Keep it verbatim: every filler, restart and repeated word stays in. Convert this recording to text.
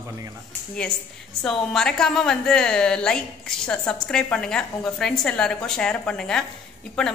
பண்ணீங்கன்னா. S, so மறக்காமல் வந்து லைக், சப்ஸ்கிரைப் பண்ணுங்கள், உங்கள் ஃப்ரெண்ட்ஸ் எல்லாருக்கும் ஷேர் பண்ணுங்கள். இப்போ நம்ம.